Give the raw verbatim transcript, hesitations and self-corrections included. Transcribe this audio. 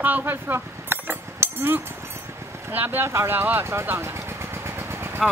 好，快吃。嗯，咱俩不要烧了啊，烧脏了。